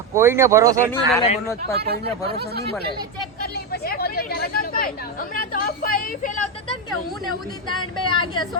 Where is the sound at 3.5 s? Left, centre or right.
Left.